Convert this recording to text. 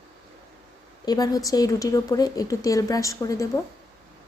এবার হচ্ছে এই রুটির ওপরে একটু তেল ব্রাশ করে দেব।